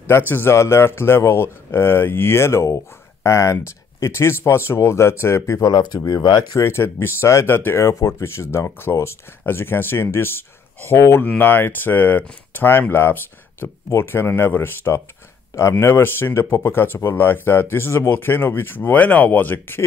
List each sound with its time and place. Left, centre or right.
0.3 s speech: left
5.7 s speech: left
5.9 s speech: left
6.6 s speech: left